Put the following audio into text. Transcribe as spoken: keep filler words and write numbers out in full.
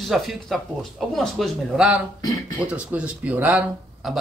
Desafio que está posto. Algumas coisas melhoraram, outras coisas pioraram.